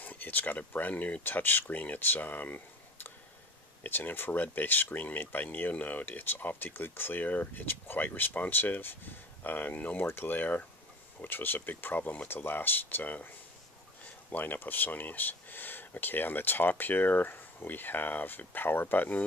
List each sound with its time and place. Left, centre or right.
0.0 s speech: left
14.3 s speech: left